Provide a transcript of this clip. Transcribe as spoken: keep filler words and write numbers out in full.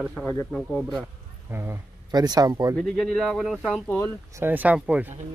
Sa kagat ng cobra. Uh, pwede sample? Binigyan nila ako ng sample. Saan yung sample?